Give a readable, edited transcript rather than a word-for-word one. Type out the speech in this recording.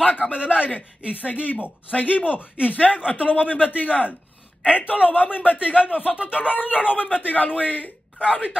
Sácame del aire y seguimos, seguimos y seguimos. Esto lo vamos a investigar. Esto lo vamos a investigar nosotros. Esto no lo vamos a investigar, Luis. Ahorita.